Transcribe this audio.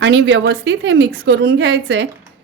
आणि व्यवस्थित हे मिक्स करून घ्यायचं आहे.